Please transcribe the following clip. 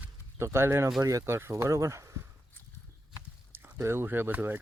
તો કાલે એના ભરીએ કરશું, બરોબર? તો એવું છે બધું.